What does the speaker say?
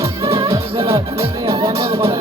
Praise the Lord. Hallelujah. Rambabu.